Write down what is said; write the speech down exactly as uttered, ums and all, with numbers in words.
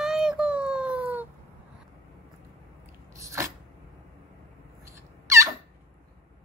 아이고.